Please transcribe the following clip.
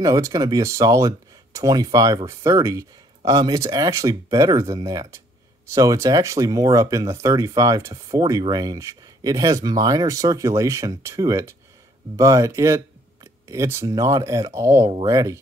It's going to be a solid 25 or 30. It's actually better than that. So it's actually more up in the 35 to 40 range. It has minor circulation to it, but it's not at all ratty.